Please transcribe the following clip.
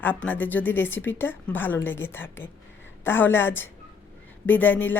আপনাদের যদি রেসিপিটা ভালো লেগে থাকে। তাহলে আজ বিদায় নিলাম।